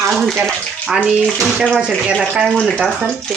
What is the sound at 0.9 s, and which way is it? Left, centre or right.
Speech, centre.